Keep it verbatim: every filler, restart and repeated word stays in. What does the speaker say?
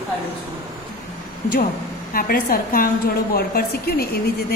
શીખવાડું છું. જો આપણે સરખા અંક જોડો બોર્ડ પર શીખ્યું ને, એવી જ રીતે.